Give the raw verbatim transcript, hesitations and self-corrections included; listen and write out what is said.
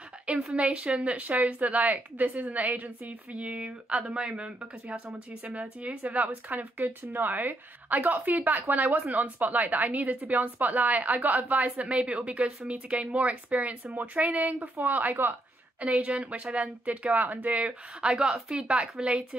Information that shows that like this isn't the agency for you at the moment because we have someone too similar to you. So that was kind of good to know. I got feedback when I wasn't on Spotlight that I needed to be on Spotlight. I got advice that maybe it would be good for me to gain more experience and more training before I got an agent, which I then did go out and do. I got feedback related